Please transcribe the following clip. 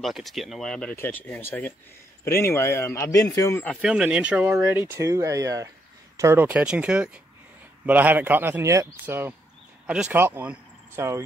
Bucket's getting away. I better catch it here in a second. But anyway, I filmed an intro already to a turtle catch and cook, but I haven't caught nothing yet. So I just caught one. So.